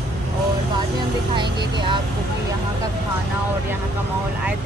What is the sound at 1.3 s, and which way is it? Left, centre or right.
Speech, centre.